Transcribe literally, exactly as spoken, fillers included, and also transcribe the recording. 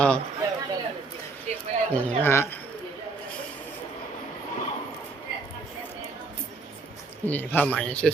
นี่นะฮะ นี่ผ้าไหม.